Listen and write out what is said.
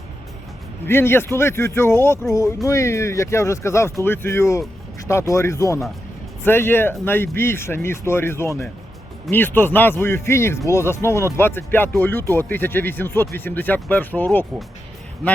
Він є столицею цього округу, ну і, як я вже сказав, столицею штату Аризона. Це є найбільше місто Аризони. Місто з назвою Фінікс було засновано 25 лютого 1881 року. На